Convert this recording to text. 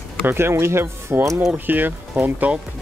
Okay, we have one more here on top.